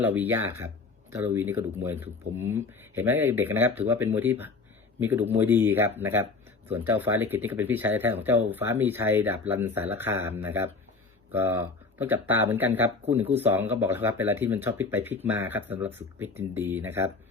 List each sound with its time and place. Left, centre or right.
0.0 s speech: centre